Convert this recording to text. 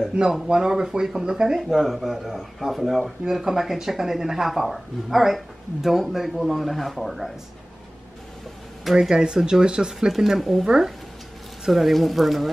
No, 1 hour before you come look at it? No, about half an hour. You're going to come back and check on it in a half hour. All right. Don't let it go longer than a half hour, guys. All right, guys. So Joe is just flipping them over so that they won't burn, all right?